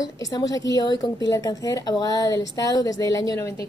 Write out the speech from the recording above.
Estamos aquí hoy con Pilar Cancer, abogada del Estado desde el año 94.